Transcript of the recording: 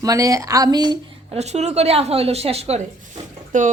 মানে আমি শুরু করে আফা হইলো শেষ করে। তো।